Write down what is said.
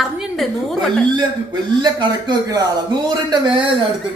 അറിഞ്ഞിട്ടുണ്ട് 100 വല്യ വലിയ കണക്ക് വെക്കുന്ന ആളാ. 100-ന്റെ മേലെ ഞാൻ.